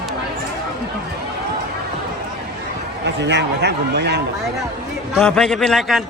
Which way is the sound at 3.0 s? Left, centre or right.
Right.